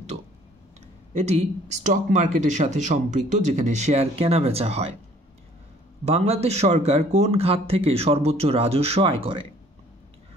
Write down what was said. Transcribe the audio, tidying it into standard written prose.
এটি স্টক মার্কেটের সাথে সম্পৃক্ত, যেখানে শেয়ার কেনা বেচা হয়। বাংলাদেশ সরকার কোন খাত থেকে সর্বোচ্চ রাজস্ব আয় করে?